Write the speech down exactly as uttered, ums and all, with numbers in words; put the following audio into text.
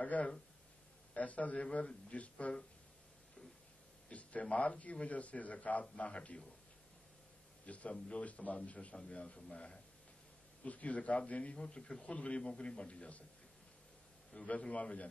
अगर ऐसा जेवर जिस पर इस्तेमाल की वजह से ज़कात ना हटी हो, जिस तरह जो इस्तेमाल मिशन बयान फरमाया है, उसकी ज़कात देनी हो तो फिर खुद गरीबों को नहीं बांटी जा सकती, फिर बैतुल माल में जानी।